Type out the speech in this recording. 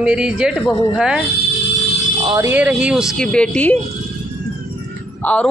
मेरी जेठ बहू है और ये रही उसकी बेटी। और।